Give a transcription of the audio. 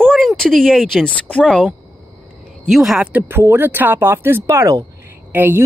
According to the Agent Skrull, you have to pull the top off this bottle, and you